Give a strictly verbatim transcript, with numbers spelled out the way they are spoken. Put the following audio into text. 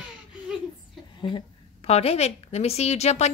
Paul David, let me see you jump on.